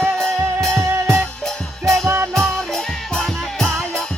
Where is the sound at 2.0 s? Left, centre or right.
Right.